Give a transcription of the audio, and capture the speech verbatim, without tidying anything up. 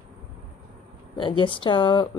Just ആ.